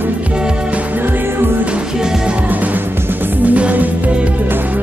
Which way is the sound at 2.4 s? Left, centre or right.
Right.